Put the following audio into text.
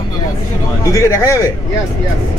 দুদিকে দেখা যাবে? Yes.